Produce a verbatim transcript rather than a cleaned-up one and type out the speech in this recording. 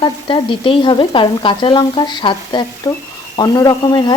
লঙ্কাটা দিতেই হবে, কারণ কাঁচা লঙ্কার স্বাদটা একটু অন্য রকমের হয়।